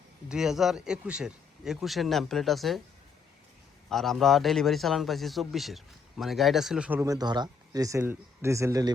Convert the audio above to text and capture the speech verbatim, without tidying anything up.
দুই হাজার একুশের একুশের নেম প্লেট আছে। আর আমরা ডেলিভারি চালান পাইছি চব্বিশের, মানে গাড়িটা ছিল শোরুমে ধরা, resale resale delivery.